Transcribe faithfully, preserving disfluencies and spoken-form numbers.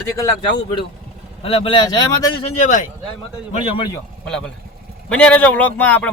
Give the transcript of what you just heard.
અડધી કલાક જવું પડ્યું. ભલે ભલે, જય માતાજી સંજયભાઈ. મળજો મળજો, ભલે ભલે, બન્યા રહેજો વ્લોગમાં આપણે.